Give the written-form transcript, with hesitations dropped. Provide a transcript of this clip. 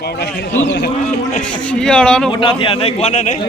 શિયાળાનું. મોટા થયા નહીં, કોને નહીં.